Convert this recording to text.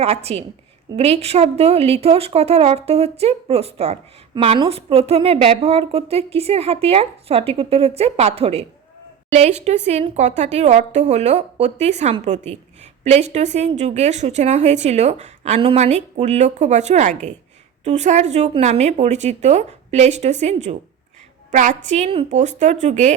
প্রাচীন। গ্রিক শব্দ লিথোস কথার অর্থ হচ্ছে প্রস্তর। মানুষ প্রথমে ব্যবহার করতে কিসের হাতিয়ার? সঠিক উত্তর হচ্ছে পাথরের। প্লেইস্টোসিন কথাটির অর্থ হলো অতি সাম্প্রতিক। প্লেইস্টোসিন যুগের সূচনা হয়েছিল আনুমানিক 20 লক্ষ বছর আগে। তুষার যুগ নামে পরিচিত প্লেইস্টোসিন যুগ। প্রাচীন প্রস্তর যুগে।